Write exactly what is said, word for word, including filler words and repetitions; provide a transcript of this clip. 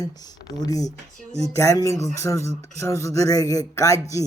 우리 이 대한민국 선수, 선수들에게까지.